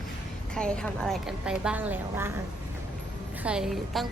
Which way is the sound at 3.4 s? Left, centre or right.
Centre.